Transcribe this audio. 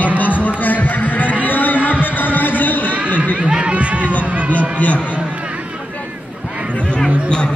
लंबा शॉट का है, हेडर किया यहाँ पे गंगाजल, लेकिन ब्लॉक किया।